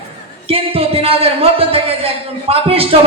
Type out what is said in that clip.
কিন্তু তিনাদের মধ্যে থেকে যে একজন পাপিষ্ঠ।